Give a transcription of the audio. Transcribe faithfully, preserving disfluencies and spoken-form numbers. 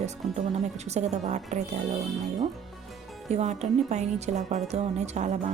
చేసుకుంటూ ఉన్నాము. ఇక్కడ చూసే కదా వాటర్ అయితే ఎలా ఉన్నాయో. ఈ వాటర్ని పైనుంచి ఇలా పడుతూ ఉన్నాయి, చాలా బాగా.